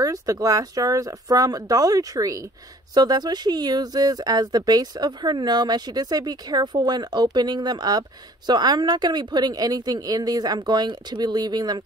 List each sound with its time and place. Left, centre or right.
0.0 s speech: right
2.9 s speech: right